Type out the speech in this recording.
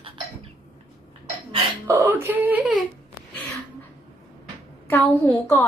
โอเค เกาหูก่อน